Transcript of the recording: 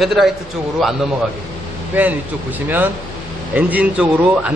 헤드라이트 쪽으로 안 넘어가게, 맨 위쪽 보시면 엔진 쪽으로 안